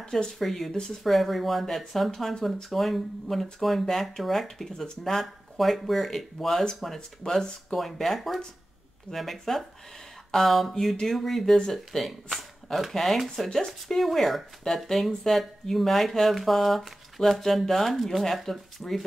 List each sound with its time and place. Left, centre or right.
0.0 s speech: centre
0.4 s speech: centre
0.7 s speech: centre
1.0 s speech: centre
5.2 s speech: centre
11.7 s speech: centre